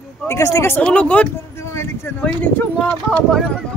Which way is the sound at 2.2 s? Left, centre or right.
Left.